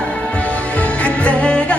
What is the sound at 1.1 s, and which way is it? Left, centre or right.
Music, left.